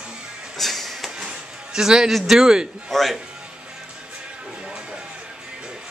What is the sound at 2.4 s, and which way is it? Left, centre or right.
Speech, centre.